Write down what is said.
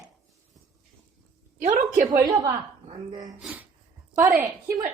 요렇게 벌려봐. 안 돼. 발에 힘을.